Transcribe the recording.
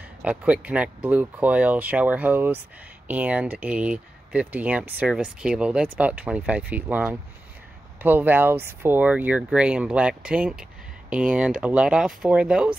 A quick connect blue coil shower hose and a 50 amp service cable that's about 25 feet long. Pull valves for your gray and black tank and a let off for those.